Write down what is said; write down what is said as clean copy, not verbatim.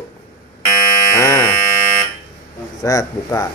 Nah, set buka.